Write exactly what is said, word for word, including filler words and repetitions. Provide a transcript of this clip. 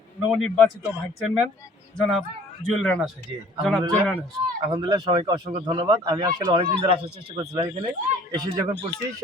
নবনির্বাচিত vice chairman জনাব জুয়েল রানা সাহেব। জি। জনাব জুয়েল রানা সাহেব। আলহামদুলিল্লাহ, সবাইকে অসংখ্য ধন্যবাদ। আমি আসলে অনেকদিন ধরে আসার চেষ্টা করছিলাম, এখানে এসে যখন পড়ছি।